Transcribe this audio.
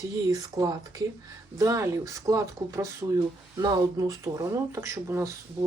Цієї складки. Далі складку прасую на одну сторону, так, щоб у нас було.